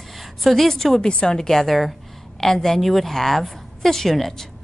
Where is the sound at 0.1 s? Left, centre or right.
Centre.